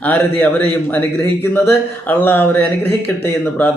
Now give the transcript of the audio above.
ആരതി അവരെയും അനുഗ്രഹിക്കുന്നത്. അള്ളാഹ് അവരെ അനുഗ്രഹിക്കട്ടെ എന്ന് പ്രാർത്ഥിക്കുന്നു.